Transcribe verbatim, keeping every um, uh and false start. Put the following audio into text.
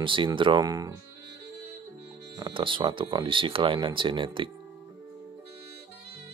Syndrome atau suatu kondisi kelainan genetik.